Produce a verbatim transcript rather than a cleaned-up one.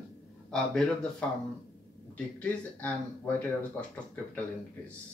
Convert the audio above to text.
Uh, value of the firm decrease and weighted average cost of capital increase.